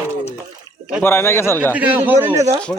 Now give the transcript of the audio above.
পড়াই না গেছাল গা।